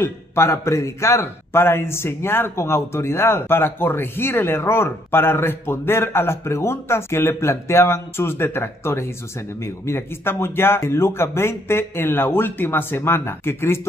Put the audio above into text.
Para predicar, para enseñar con autoridad, para corregir el error, para responder a las preguntas que le planteaban sus detractores y sus enemigos. Mira, aquí estamos ya en Lucas 20, en la última semana que Cristo